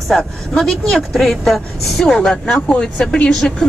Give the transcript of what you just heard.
Но ведь некоторые-то села находятся ближе к